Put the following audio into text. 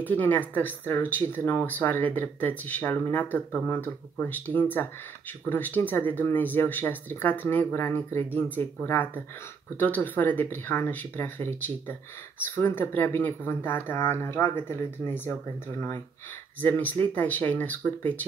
Tine ne-a strălucit nouă soarele dreptății și a luminat tot pământul cu conștiința și cunoștința de Dumnezeu și a stricat negura necredinței curată, cu totul fără de prihană și prea fericită. Sfântă, prea binecuvântată Ana, roagă-te lui Dumnezeu pentru noi. Zămislit ai și ai născut pe